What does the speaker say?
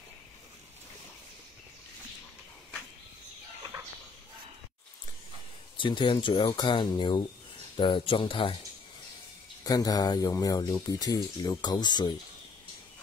今天主要看牛的状态，看它有没有流鼻涕、流口水。